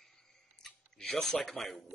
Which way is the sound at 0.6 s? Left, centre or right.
Centre.